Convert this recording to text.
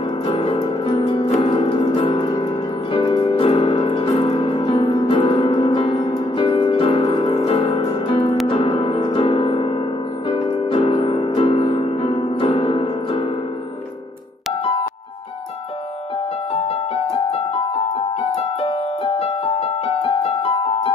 (no speech)